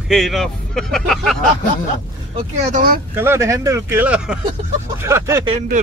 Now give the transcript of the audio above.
Okay, enough. Okey lah, tuan. Kalau ada handle okey lah. Tak ada handle.